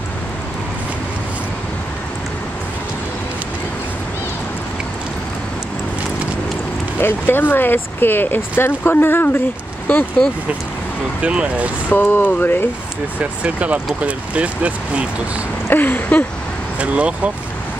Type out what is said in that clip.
El tema es que están con hambre. El tema es... Pobre. Si se acerca la boca del pez, 10 puntos. El ojo.